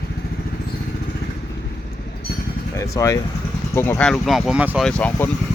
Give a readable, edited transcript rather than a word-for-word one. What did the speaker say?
ไปซอย ผมกับพาลูกน้องผมมาซอยสองคน